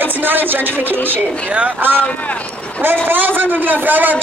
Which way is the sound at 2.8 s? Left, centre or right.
Right.